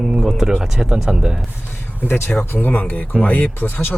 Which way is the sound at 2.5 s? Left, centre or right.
Left.